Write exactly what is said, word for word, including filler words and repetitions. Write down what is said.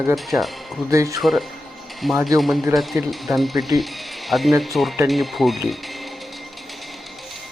नगरच्या हृदयेश्वर महादेव मंदिरातील दानपेटी अज्ञात चोरट्यांनी फोडली.